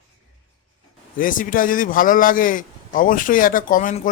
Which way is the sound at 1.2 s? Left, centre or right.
Left.